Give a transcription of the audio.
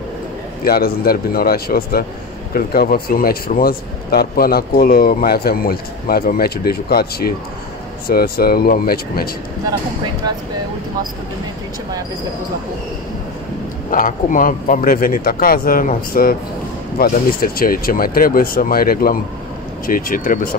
Iarăși un derby în orașul ăsta. Cred că va fi un meci frumos, dar până acolo mai avem mult. Mai avem meciuri de jucat și să luăm meci cu meci. Dar acum că intrați pe ultima sută de metri, ce mai aveți de pus la punct? Da, acum am revenit acasă, nu, să vadă mister ce mai trebuie, să mai reglăm ce trebuie să